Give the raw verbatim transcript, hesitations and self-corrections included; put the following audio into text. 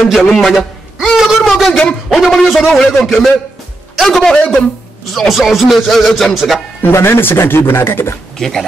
M ji aṅụ mmanya. Nyegoro m oge nke m, onye mara ihe sọrọ were ego nke mee ego m ọha ego m ọsọ ọsọ na-ese m sịga. Ngwa, na ene sịga nke ibu n'aka kịta. Ka ị ka.